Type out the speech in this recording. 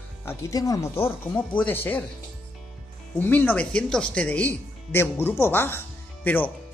Aquí tengo el motor, ¿cómo puede ser? Un 1900 TDI de grupo VAG, pero...